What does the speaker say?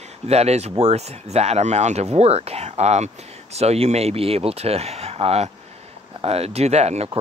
that is worth that amount of work. So you may be able to do that. And of course,